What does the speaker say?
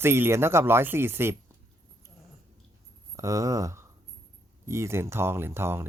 4เหรียญเท่ากับ140 เออ ยี่เหรียญทองเหรียญทอง